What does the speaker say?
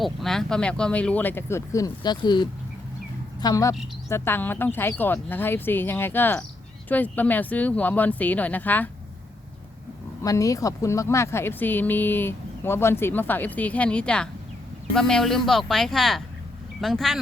อกนะป้าแมวก็ไม่รู้อะไรจะเกิดขึ้นก็คือ คำว่าสตังค์มันต้องใช้ก่อนนะคะ FC ยังไงก็ช่วยป้าแมวซื้อหัวบอนสีหน่อยนะคะ วันนี้ขอบคุณมากๆค่ะ FC มีหัวบอนสีมาฝาก FC แค่นี้จ้ะ ป้าแมวลืมบอกไปค่ะ บางท่าน